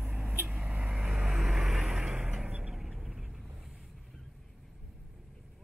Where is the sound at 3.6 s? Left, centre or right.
Centre.